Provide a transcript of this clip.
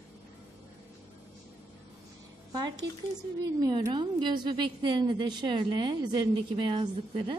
Fark ettiniz mi bilmiyorum. Göz bebeklerini de şöyle üzerindeki beyazlıkları.